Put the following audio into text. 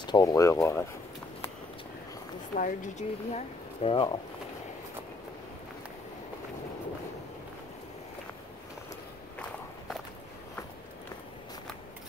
Totally alive. This large dude here? Yeah.